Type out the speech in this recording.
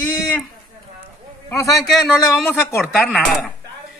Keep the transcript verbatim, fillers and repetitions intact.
Y bueno, ¿saben qué? No le vamos a cortar nada.